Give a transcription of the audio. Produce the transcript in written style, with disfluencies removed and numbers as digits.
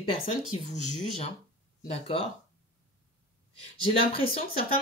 Des personnes qui vous jugent, hein, d'accord? J'ai l'impression que certains